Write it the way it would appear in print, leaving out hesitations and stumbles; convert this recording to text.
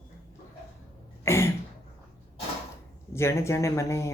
જેણે જેણે મને.